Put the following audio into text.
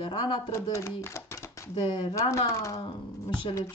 De rana trădării, de rana înșelăciunii.